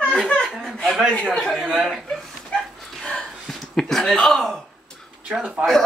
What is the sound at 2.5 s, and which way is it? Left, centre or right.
Dog, centre.